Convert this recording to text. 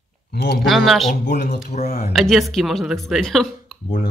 Ну, он более натуральный. Одесский, можно так сказать. Более.